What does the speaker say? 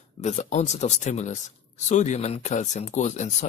With the onset of stimulus, sodium and calcium goes inside.